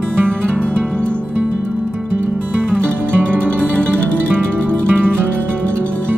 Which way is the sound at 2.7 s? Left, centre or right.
Left.